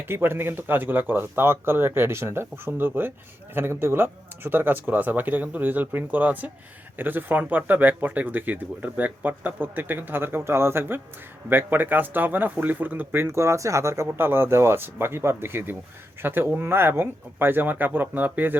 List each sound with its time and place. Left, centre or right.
0.0 s speech: right